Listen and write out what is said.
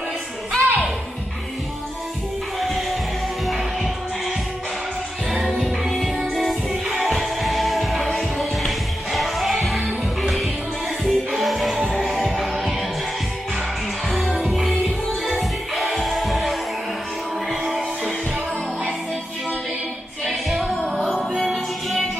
Hey!